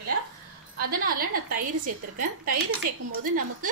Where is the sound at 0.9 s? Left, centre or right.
Right.